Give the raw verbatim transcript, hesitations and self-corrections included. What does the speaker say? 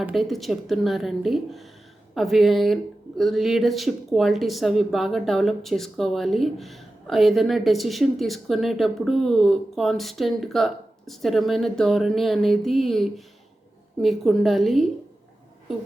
అయితే చెప్తున్నారండి. అవి లీడర్షిప్ క్వాలిటీస్ అవి బాగా డెవలప్ చేసుకోవాలి. ఏదైనా డెసిషన్ తీసుకునేటప్పుడు కాన్స్టెంట్గా స్థిరమైన ధోరణి అనేది మీకు ఉండాలి.